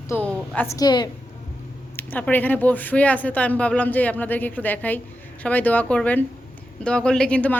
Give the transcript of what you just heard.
তো আজকে তারপরে এখানে শুয়ে আছে, তো আমি ভাবলাম যে আপনাদেরকে একটু দেখাই। সবাই দোয়া করবেন, দোয়া করলে কিন্তু।